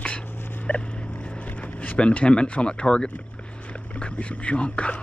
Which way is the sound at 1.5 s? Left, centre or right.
Left.